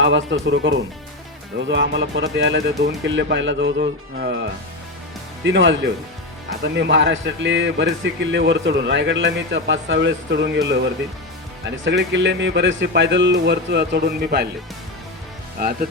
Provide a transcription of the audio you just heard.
वाजता सुरू करून जवळजवळ आम्हाला परत यायला ते दोन किल्ले पाहायला जवळजवळ 3 वाजले होते. आता मी महाराष्ट्रातले बरेचसे किल्ले वर चढून, रायगडला मी 5-6 वेळेस चढून गेलो वरती आणि सगळे किल्ले मी बरेचसे पायदल वर चढून मी पाहिले. आता.